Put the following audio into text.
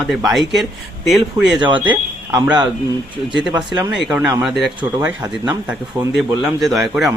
আমাদের বাইকের তেল ফুরিয়ে যাওয়াতে আমরা যেতে পারছিলাম না। এই কারণে আমাদের এক ছোট ভাই সাজিদ নাম, তাকে ফোন দিয়ে বললাম যে দয়া করে।